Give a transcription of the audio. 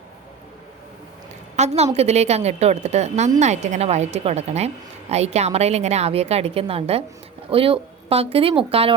അത് നമുക്കിതിലേക്ക് അങ്ങ് ഇട്ട് കൊടുത്തിട്ട് നന്നായിട്ട് ഇങ്ങനെ വഴറ്റി കൊടുക്കണേ. ഈ ക്യാമറയിൽ ഇങ്ങനെ ആവിയൊക്കെ അടിക്കുന്നുണ്ട്. ഒരു പകുതി മുക്കാലോളം.